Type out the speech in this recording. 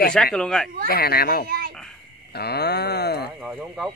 Sát luôn rồi. Cái hà nào không? Đó. Ngồi xuống cốc.